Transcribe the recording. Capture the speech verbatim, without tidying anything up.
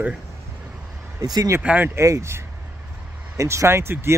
And seeing your parent age and trying to give.